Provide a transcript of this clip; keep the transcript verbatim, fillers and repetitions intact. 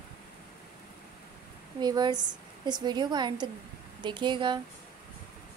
Viewers, इस video को and तक देखिएगा।